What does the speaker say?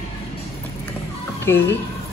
Okay.